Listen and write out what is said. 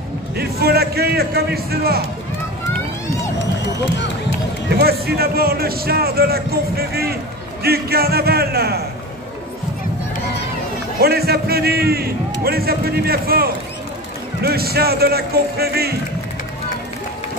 Il faut l'accueillir comme il se doit. Et voici d'abord le char de la confrérie du carnaval. On les applaudit bien fort. Le char de la confrérie.